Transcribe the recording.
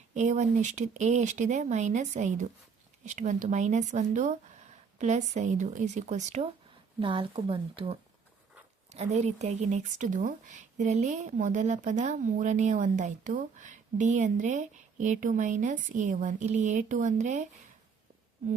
A one ಎಷ್ಟಿ, A ಎಷ್ಟಿದೆ? -5. ಎಷ್ಟು ಬಂತು? -1 plus 5 is equals to 4 ಬಂತು. ಅದೇ ರೀತಿಯಾಗಿ ನೆಕ್ಸ್ಟ್ದು, ಇದರಲ್ಲಿ ಮೊದಲ ಪದ ಮೂರನೆಯ ಒಂದಾಯಿತು. ಡಿ ಅಂದರೆ a two minus a one. ಇಲ್ಲಿ ಎ ಟು ಅಂದರೆ.